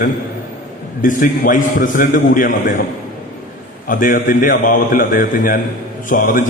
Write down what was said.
District vice president കൂടിയാണ് അദ്ദേഹം. അദ്ദേഹത്തിന്റെ അഭാവത്തിൽ അദ്ദേഹത്തെ ഞാൻ സ്വാഗതം.